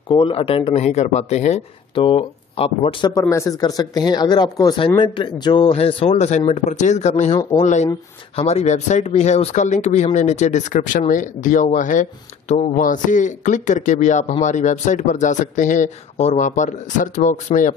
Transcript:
Call attend नहीं कर पाते हैं, तो आप व्हाट्सएप पर मैसेज कर सकते हैं। अगर आपको असाइनमेंट जो है sold assignment purchase करनी हो ऑनलाइन, हमारी वेबसाइट भी है, उसका लिंक भी हमने नीचे डिस्क्रिप्शन में दिया हुआ है, तो वहाँ से क्लिक करके भी आप हमारी वेबसाइट पर जा सकते हैं और वहाँ पर सर्च बॉक्स में।